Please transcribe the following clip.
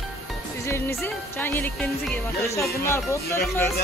Üzerinizi, can yeleklerinizi giyin arkadaşlar. Bunlar botlarımız.